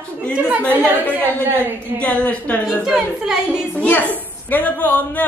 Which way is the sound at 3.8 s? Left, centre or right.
Centre.